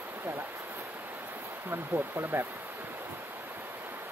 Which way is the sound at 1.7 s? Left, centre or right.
Right.